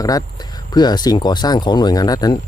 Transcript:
รัฐ เพื่อสิ่งก่อสร้างของหน่วยงานรัฐนั้น